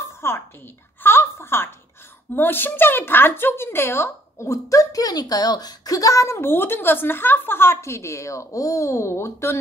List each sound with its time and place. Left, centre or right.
0.2 s a woman's voice: left
1.0 s a sound: left
2.3 s a woman's voice: left